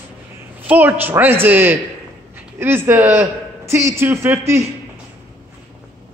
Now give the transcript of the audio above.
Ford Transit. It is the T250.